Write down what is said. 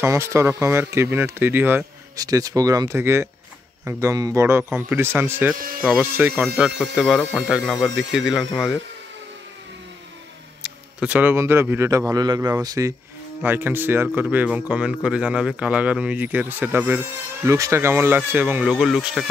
সমস্ত রকমের ক্যাবিনেট তৈরি হয়, স্টেজ প্রোগ্রাম থেকে একদম বড় কম্পিটিশান সেট। তো অবশ্যই কন্ট্যাক্ট করতে পারো, কন্ট্যাক্ট নাম্বার দেখিয়ে দিলাম তোমাদের। তো চলো বন্ধুরা, ভিডিওটা ভালো লাগলে অবশ্যই like and share করবে এবং কমেন্ট করে জানাবে কালাকার মিউজিকের সেট আপের লুকসটা কেমন লাগছে এবং লোগোর লুকসটা।